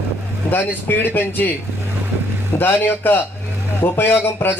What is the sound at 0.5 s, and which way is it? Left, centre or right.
A man's voice, left.